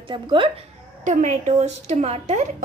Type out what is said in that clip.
मतलब गुड़, टमाटोज टमाटर।